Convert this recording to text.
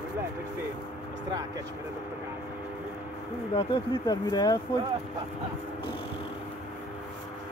Lehet, hogy fél. Azt rákecsmeredett a gáz. Hú, de hát 5 liter mire elfogy.